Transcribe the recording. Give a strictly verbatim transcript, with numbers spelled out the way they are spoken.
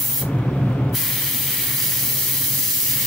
(no speech)